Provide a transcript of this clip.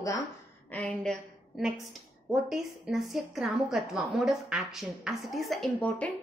And next, what is Nasya Kramukatva, mode of action, as it is important.